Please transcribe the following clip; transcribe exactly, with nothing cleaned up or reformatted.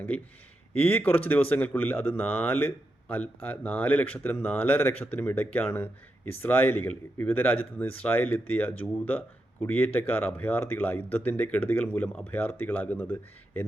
ഈ കുറച്ച് ദിവസങ്ങൾക്കുള്ളിൽ അത് നാല് നാല് ലക്ഷത്തിനും നാലര ലക്ഷത്തിനും ഇടയ്ക്കാണ് ഇസ്രായേലികൾ, വിവിധ രാജ്യത്തു നിന്ന് ഇസ്രായേലിലെത്തിയ ജൂത കുടിയേറ്റക്കാർ അഭയാർത്ഥികളായി, യുദ്ധത്തിന്റെ കെടുതികൾ മൂലം അഭയാർത്ഥികളാകുന്നത്.